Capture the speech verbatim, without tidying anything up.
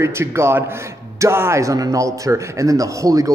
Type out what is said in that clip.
To God, dies on an altar, and then the Holy Ghost.